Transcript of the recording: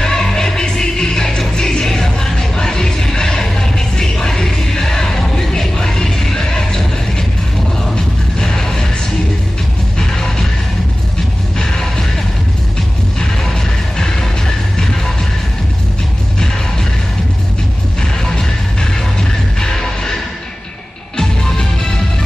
A B C D 繼續支持，劉曼玲，支持你，黎明詩，支持你，黃婉琪，支持你。真係我諗我係 fans。